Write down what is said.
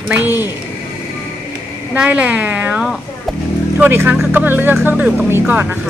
นี่ ได้แล้ว ทวนอีกครั้งคือก็มาเลือกเครื่องดื่มตรงนี้ก่อนนะคะ